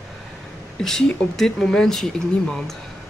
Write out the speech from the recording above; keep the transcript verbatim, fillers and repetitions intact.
Ik zie op dit moment zie ik niemand.